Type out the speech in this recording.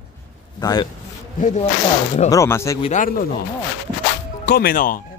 Dai. Io devo andare, bro. Bro, ma sai guidarlo o no? No. Come no?